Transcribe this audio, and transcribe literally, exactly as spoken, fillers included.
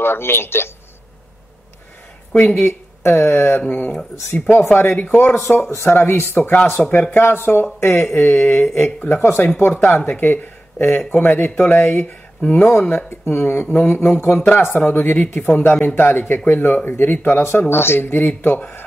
Regolarmente. Quindi ehm, si può fare ricorso, sarà visto caso per caso e, e, e la cosa importante è che, eh, come ha detto lei, non, mh, non, non contrastano due diritti fondamentali, che è quello, il diritto alla salute e il diritto